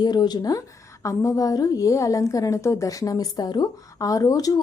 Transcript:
రోజున అమ్మవారు ఏ అలంకరణతో దర్శనమిస్తారు, ఆ రోజు.